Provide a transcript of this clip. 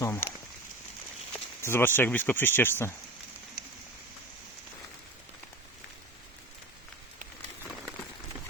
Są. To zobaczcie, jak blisko przy ścieżce.